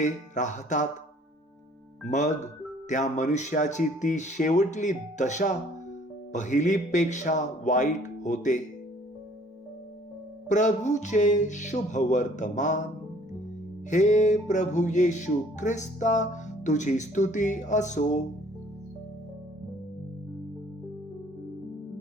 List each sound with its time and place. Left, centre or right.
0.0 s music: left
2.0 s speech: left
6.3 s music: left
10.5 s music: left
13.9 s music: left